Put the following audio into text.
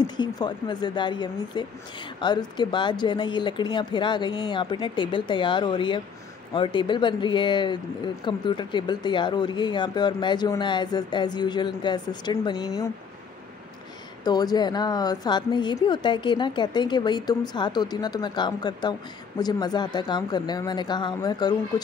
थी, बहुत मज़ेदार यमी से। और उसके बाद जो है ना ये लकड़ियाँ फिर आ गई हैं यहाँ पे ना, टेबल तैयार हो रही है और टेबल बन रही है, कंप्यूटर टेबल तैयार हो रही है यहाँ पे। और मैं जो ना एज़ यूजुअल इनका असिस्टेंट बनी हुई हूँ। तो जो है ना साथ में ये भी होता है कि ना कहते हैं कि भाई तुम साथ होती हो ना तो मैं काम करता हूँ, मुझे मज़ा आता है काम करने में। मैंने कहा हाँ मैं करूँ कुछ।